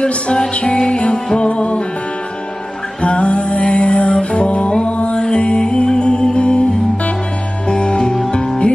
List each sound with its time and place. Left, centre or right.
0.0 s music: left
3.0 s music: left
7.6 s music: left